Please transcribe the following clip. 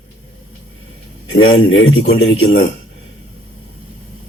ഞാൻ എഴുതിക്കൊണ്ടിരിക്കുന്ന.